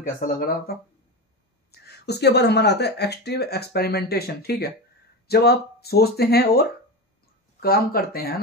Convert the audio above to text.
कैसा लग रहा था। उसके बाद हमारा आता है एक्टिव एक्सपेरिमेंटेशन, ठीक है, जब आप सोचते हैं और काम करते हैं।